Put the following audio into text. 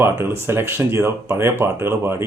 പാട്ടുകൾ സെലക്ഷൻ ചെയ്ത പഴയ പാട്ടുകൾ പാടി.